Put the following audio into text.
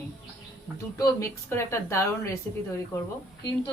দুটো মিক্স করে একটা দারুণ রেসিপি তৈরি করব। কিন্তু।